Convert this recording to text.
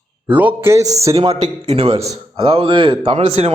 Lokesh cinematic universe, அதாவது Tamil cinema.